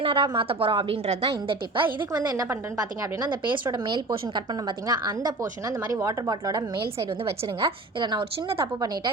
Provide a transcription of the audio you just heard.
மாற்ற போகிறோம் அப்படின்றது தான் இந்த டிப்பை. இதுக்கு வந்து என்ன பண்ணுறேன்னு பார்த்தீங்க அப்படின்னா, அந்த பேஸ்ட்டோட மேல் போர்ஷன் கட் பண்ண பார்த்தீங்கன்னா அந்த போர்ஷனை அந்த மாதிரி வாட்டர் பாட்டிலோட மேல் சைடு வந்து வச்சிருங்க. இதில் நான் ஒரு சின்ன தப்பு பண்ணிட்டேன்.